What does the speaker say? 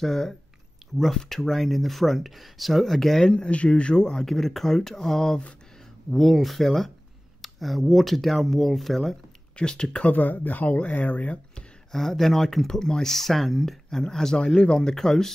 rough terrain in the front. So again, as usual, I give it a coat of wall filler, watered down wall filler, just to cover the whole area. Then I can put my sand, and as I live on the coast,